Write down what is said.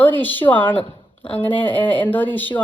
ഒരു ഇഷ്യൂ ആണ്. അങ്ങനെ എന്തോ ഒരു ഇഷ്യൂ.